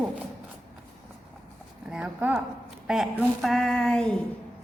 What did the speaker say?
แล้วก็แปะลงไป